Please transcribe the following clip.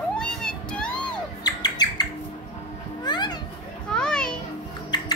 Hi.